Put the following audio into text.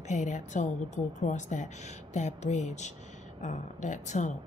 Pay that toll to go across that bridge, that tunnel.